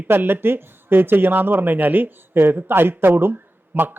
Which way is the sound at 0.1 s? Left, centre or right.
Right.